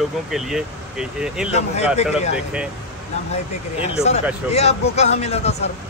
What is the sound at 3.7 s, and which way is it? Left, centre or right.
A man's voice, left.